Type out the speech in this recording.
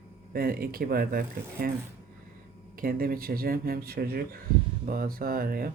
Ben 2 bardaklık hem kendim içeceğim hem çocuk boğazı ağrıyor.